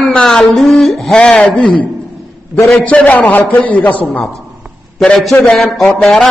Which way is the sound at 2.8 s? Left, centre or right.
Left.